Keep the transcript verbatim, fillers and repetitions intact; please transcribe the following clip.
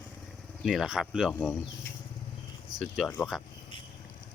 นี่แหละครับเรือหงส์ สุดยอดบ่ครับ